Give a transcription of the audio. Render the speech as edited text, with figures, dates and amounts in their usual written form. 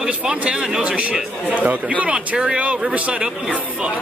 Because Fontana knows their shit. Okay. You go to Ontario, Riverside, Oakland, you're fucked.